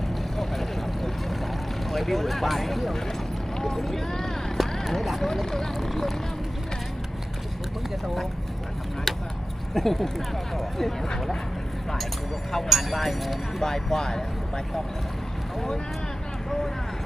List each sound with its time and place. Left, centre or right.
0.3 s vehicle: centre
1.9 s speech: centre
4.9 s speech: centre
5.2 s speech: centre
9.1 s vehicle: centre
9.7 s speech: centre
12.6 s speech: centre
13.6 s speech: centre
16.5 s speech: centre